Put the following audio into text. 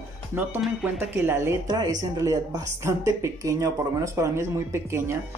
No tomen en cuenta que la letra es en realidad bastante pequeña, o por lo menos para mí es muy pequeña.